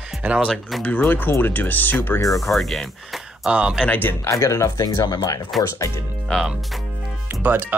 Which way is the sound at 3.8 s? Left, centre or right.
Left.